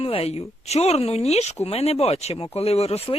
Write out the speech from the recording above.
Землею. Чорну ніжку ми не бачимо, коли рослина.